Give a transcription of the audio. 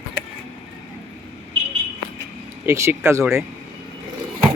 एक शिक्का जोड आहे.